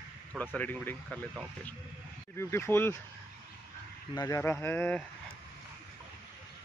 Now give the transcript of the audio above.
थोड़ा सा reading weeding कर लेता हूँ फिर। ब्यूटीफुल नज़ारा है।